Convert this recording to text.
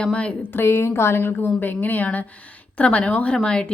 അമ്മ ഇത്രയും കാലങ്ങൾക്ക് മുമ്പ് എങ്ങനെയാണ് ഇത്ര മനോഹരമായിട്ട്.